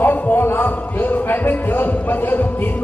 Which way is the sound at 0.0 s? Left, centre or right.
Left.